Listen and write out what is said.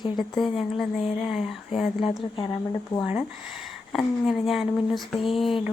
എടുത്ത് ഞങ്ങൾ നേരെ അതിനകത്തോട്ട് കയറാൻ വേണ്ടി പോവാണ്. അങ്ങനെ ഞാൻ മുന്നൂസ്.